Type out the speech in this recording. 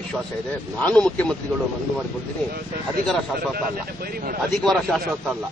ವಿಶ್ವಾಸ ಇದೆ. ನಾನು ಮುಖ್ಯಮಂತ್ರಿಗಳು ಮನವಿ ಮಾಡಿಕೊಳ್ತೀನಿ, ಅಧಿಕಾರ ಶಾಶ್ವತ ಅಲ್ಲ, ಅಧಿಕಾರ ಶಾಶ್ವತ ಅಲ್ಲ.